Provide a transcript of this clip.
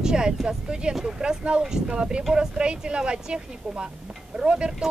Вручается студенту Краснолучского приборостроительного техникума Роберту